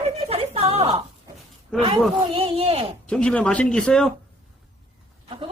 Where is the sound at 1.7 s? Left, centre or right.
Centre.